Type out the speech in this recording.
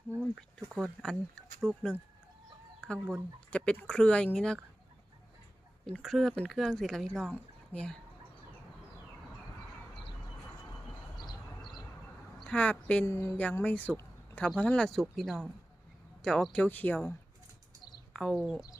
โอ้ยทุกคนอันลูกหนึ่ง ข้างบนจะเป็นเครืออย่างนี้นะ เป็นเครือเป็นเครื่องสิละพี่น้องเนี่ย ถ้าเป็นยังไม่สุกถ้าพอท่านละสุกพี่น้อง จะออกเขียวๆเอา